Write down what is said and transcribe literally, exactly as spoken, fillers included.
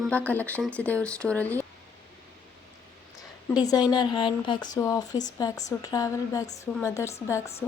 ತುಂಬ ಕಲೆಕ್ಷನ್ಸ್ ಇದೆ ಇವ್ರ ಸ್ಟೋರಲ್ಲಿ. Designer hand bags, office bags, travel bags, mother's bags.